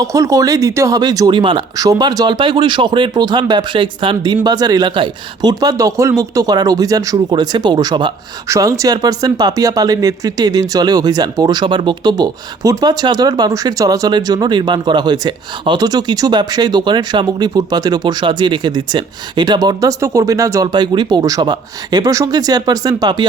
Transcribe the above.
দখল করলে দিতে হবে জরিমানা। সোমবার জলপাইগুড়ি শহরের প্রধান ব্যবসায়িক স্থান দিনবাজার এলাকায় ফুটপাত দখল মুক্ত করার অভিযান শুরু করেছে পৌরসভা। স্বয়ং চেয়ারপারসন পাপিয়া পালের নেতৃত্বে এদিন চলে অভিযান। পৌরসভার বক্তব্য, ফুটপাত সাধারণ মানুষের চলাচলের জন্য নির্মাণ করা হয়েছে, অথচ কিছু ব্যবসায়ী দোকানের সামগ্রী ফুটপাতের ওপর সাজিয়ে রেখে দিচ্ছেন। এটা বরদাস্ত করবে না জলপাইগুড়ি পৌরসভা। এ প্রসঙ্গে চেয়ারপারসন পাপিয়া